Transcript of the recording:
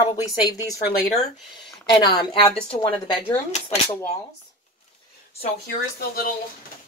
Probably save these for later and add this to one of the bedrooms, like the walls. So here is the little